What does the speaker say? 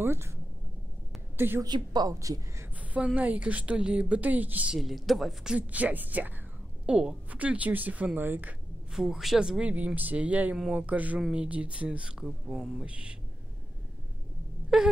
Вот. Да елки-палки, фонарика, что ли, батарейки сели. Давай, включайся. О, включился фонарик. Фух, сейчас выбьемся, я ему окажу медицинскую помощь.